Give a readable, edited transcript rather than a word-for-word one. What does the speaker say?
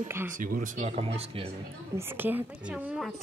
Segura o celular com a mão esquerda. Esquerda? Isso.